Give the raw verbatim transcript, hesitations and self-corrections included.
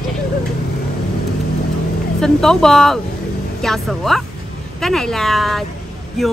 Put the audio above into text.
Sinh tố bơ, trà sữa. Cái này là.